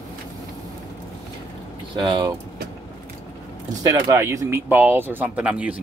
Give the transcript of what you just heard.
So instead of using meatballs or something, I'm using